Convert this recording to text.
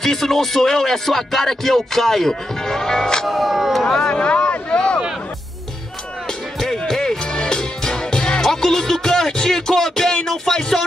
Isso não sou eu, é sua cara que eu caio. Caralho! Ei, ei. Óculos do Kurt Cobain não faz sol.